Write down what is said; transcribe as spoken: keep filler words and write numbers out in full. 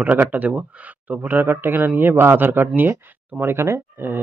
Voter কার্ডটা দেবো। তো ভোটার কার্ডটা এখানে নিয়ে বা আধার কার্ড নিয়ে তোমার এখানে।